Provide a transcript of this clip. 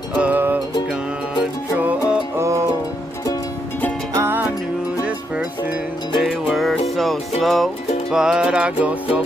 Of control. I knew this person, they were so slow, but I go so